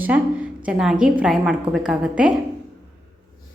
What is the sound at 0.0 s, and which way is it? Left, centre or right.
A woman's voice, centre.